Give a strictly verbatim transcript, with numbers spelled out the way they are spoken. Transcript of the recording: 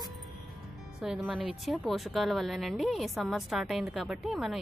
So ఇది మనం ఇచ్చే పోషకాల వల్లేనండి. సమ్మర్ స్టార్ట్ అయింది కాబట్టి మనం.